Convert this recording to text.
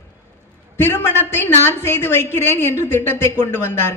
திருமணத்தை நான் செய்து வைக்கிறேன் என்று திட்டத்தை கொண்டு வந்தார்.